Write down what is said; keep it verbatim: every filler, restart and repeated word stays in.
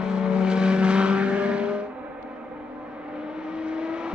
(no speech)